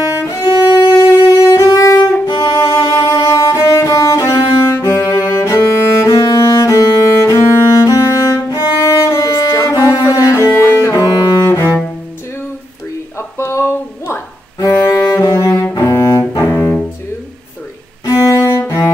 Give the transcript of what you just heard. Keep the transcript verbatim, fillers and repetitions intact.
Just jump up for that one note. Two, three, up, oh, one. Two, three.